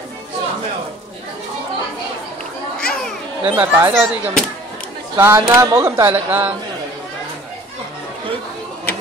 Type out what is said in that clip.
你咪擺多啲咁，爛啦，唔好咁大力啦。